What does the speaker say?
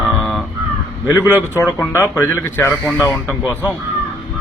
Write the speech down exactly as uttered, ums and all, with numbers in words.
వెలుగులోకి చూడకుండా, ప్రజలకు చేరకుండా ఉండటం కోసం.